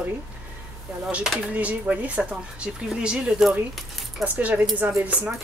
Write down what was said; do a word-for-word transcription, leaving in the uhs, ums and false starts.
Et alors j'ai privilégié, vous voyez, ça tombe. J'ai privilégié le doré parce que j'avais des embellissements.